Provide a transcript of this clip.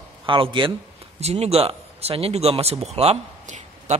Halogen. Di sini juga seinnya juga masih bohlam.